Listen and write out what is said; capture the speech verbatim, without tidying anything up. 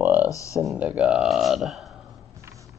Syndergaard.